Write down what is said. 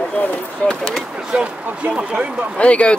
There you go.